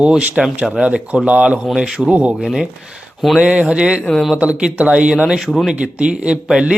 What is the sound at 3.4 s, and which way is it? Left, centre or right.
Speech, right.